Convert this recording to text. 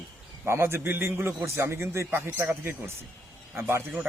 বা আমার যে বিল্ডিংগুলো করছি আমি কিন্তু এই পাখির টাকা থেকেই করছি, আমি বাড়তি কোনো।